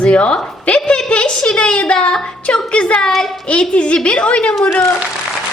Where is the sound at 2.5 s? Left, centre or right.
Left.